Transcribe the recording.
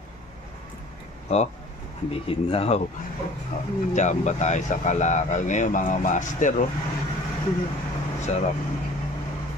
Oh, linaw. Oh, chamba tayo sa kalakal ngayon, mga master, oh. Sarap.